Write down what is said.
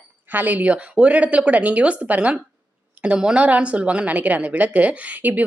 ஹல்லேலூயா. ஒரு இடத்துல கூட நீங்க யோசித்து பாருங்க, அந்த மொனோரான்னு சொல்லுவாங்கன்னு நினைக்கிறேன், அந்த விளக்கு இப்படி.